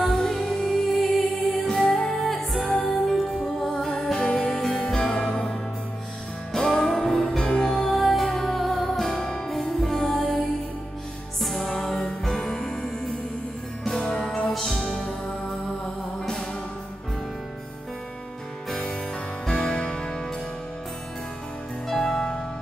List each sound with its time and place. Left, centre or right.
0.0 s music: centre
7.9 s music: centre
11.4 s music: centre
19.4 s music: centre
21.8 s music: centre